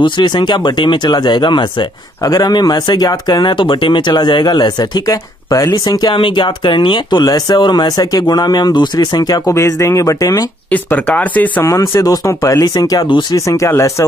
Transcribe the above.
दूसरी संख्या बटे में चला जाएगा मस। अगर हमें मस ज्ञात करना है तो बटे में चला जाएगा लस। ठीक है, पहली संख्या हमें ज्ञात करनी है तो लस और मस के गुणा में हम दूसरी संख्या को भेज देंगे बटे में। इस प्रकार से इस संबंध से दोस्तों पहली संख्या, दूसरी संख्या, लस।